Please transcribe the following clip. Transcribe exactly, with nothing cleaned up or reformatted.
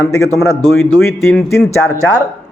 থেকে তোমরা দুই দুই তিন তিন চার চার।